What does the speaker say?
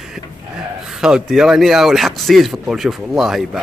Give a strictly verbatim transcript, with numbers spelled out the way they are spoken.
خاوتي راني الحق السيد في الطول، شوفوا الله يبارك.